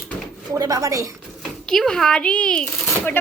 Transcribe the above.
ওরে বাবা রে, কি ভারী ওটা।